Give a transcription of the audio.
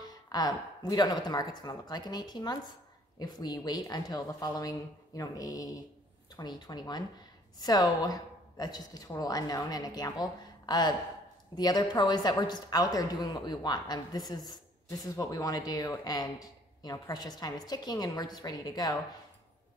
We don't know what the market's going to look like in 18 months if we wait until the following, May 2021. So that's just a total unknown and a gamble. The other pro is that we're just out there doing what we want. This is what we want to do, and precious time is ticking, and we're just ready to go.